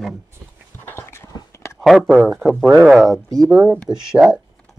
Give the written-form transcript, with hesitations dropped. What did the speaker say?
Harper, Cabrera, Bieber, Bichette,